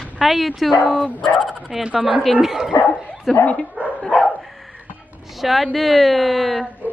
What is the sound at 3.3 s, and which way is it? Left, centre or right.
Speech, left.